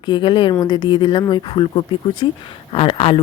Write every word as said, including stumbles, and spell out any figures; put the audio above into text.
শুকিয়ে গেলে এর মধ্যে দিয়ে দিলাম ওই ফুলকপি কুচি আর আলু।